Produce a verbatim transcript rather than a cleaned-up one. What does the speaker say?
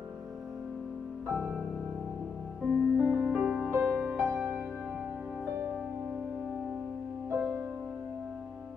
(no speech)